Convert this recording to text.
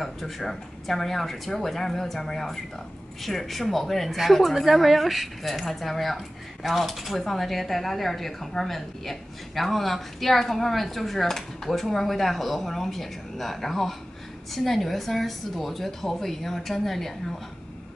就是家门钥匙。其实我家是没有家门钥匙的，是某个人家是我的家门钥匙。对，他家门钥匙，然后会放在这个带拉链这个 compartment 里。然后呢，第二个 compartment 就是我出门会带好多化妆品什么的。然后现在纽约34度，我觉得头发已经要粘在脸上了。